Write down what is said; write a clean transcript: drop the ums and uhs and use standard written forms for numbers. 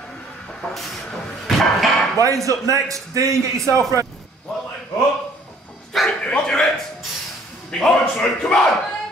Wayne's up next. Dean, get yourself ready. Up. Do it, do it. Big one, son, come on!